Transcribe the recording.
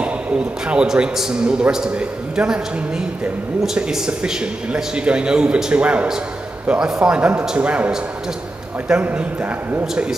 All the power drinks and all the rest of it, you don't actually need them. Water is sufficient unless you're going over 2 hours. But I find under 2 hours, I don't need that. Water is